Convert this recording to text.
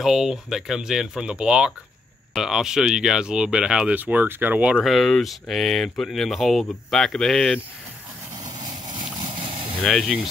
Hole that comes in from the block. I'll show you guys a little bit of how this works. Got a water hose and putting it in the hole of the back of the head. And as you can